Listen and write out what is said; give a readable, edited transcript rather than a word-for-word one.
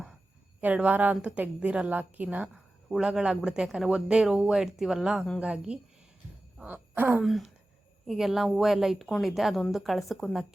2 ವಾರ ಅಂತೂ ತೆಗ್ದಿರಲ್ಲ ಅಕ್ಕಿನ, ಹುಳಗಳಾಗ್ಬಿಡುತ್ತೆ. ಯಾಕಂದರೆ ಒದ್ದೆ ಇರೋ ಹೂವು ಇಡ್ತೀವಲ್ಲ, ಹಾಗಾಗಿ. ಈಗೆಲ್ಲ ಹೂವು ಎಲ್ಲ ಇಟ್ಕೊಂಡಿದ್ದೆ. ಅದೊಂದು ಕಳಸಕ್ಕೊಂದು ಅಕ್ಕಿ.